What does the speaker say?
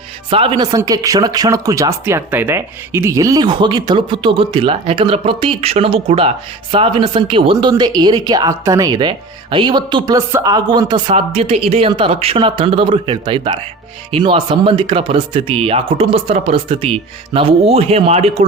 ಸಾವಿನ ಸಂಖ್ಯೆ ಕ್ಷಣ ಕ್ಷಣಕ್ಕೂ ಜಾಸ್ತಿ ಆಗ್ತಾ ಇದೆ. ಇದು ಎಲ್ಲಿಗೆ ಹೋಗಿ ತಲುಪುತ್ತೋ ಗೊತ್ತಿಲ್ಲ. ಯಾಕಂದ್ರೆ ಪ್ರತಿ ಕ್ಷಣವೂ ಕೂಡ ಸಾವಿನ ಸಂಖ್ಯೆ ಒಂದೊಂದೇ ಏರಿಕೆ ಆಗ್ತಾನೇ ಇದೆ. 50+ ಆಗುವಂಥ ಸಾಧ್ಯತೆ ಇದೆ ಅಂತ ರಕ್ಷಣಾ ತಂಡದವರು ಹೇಳ್ತಾ ಇದ್ದಾರೆ. ಇನ್ನು ಆ ಸಂಬಂಧಿಕರ ಪರಿಸ್ಥಿತಿ, ಆ ಕುಟುಂಬಸ್ಥರ ಪರಿಸ್ಥಿತಿ ನಾವು ಊಹೆ ಮಾಡಿಕೊಳ್ಳ.